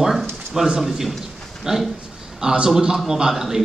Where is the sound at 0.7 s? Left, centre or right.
Centre.